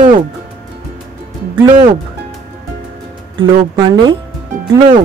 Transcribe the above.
Globe, globe, globe মানে globe.